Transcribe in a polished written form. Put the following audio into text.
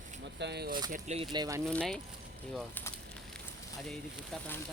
మొత్తం ఇగో చెట్లు ఇట్లా ఇవన్నీ ఉన్నాయి. ఇగో అదే ఇది గుట్ట ప్రాంతం.